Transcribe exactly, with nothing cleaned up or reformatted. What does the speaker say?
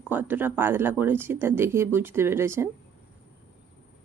কতটা পাতলা করেছি তা দেখেই বুঝতে পেরেছেন।